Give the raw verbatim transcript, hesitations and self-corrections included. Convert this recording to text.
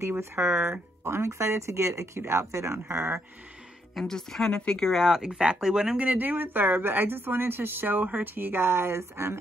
With her. I'm excited to get a cute outfit on her and just kind of figure out exactly what I'm gonna do with her. But I just wanted to show her to you guys. Um,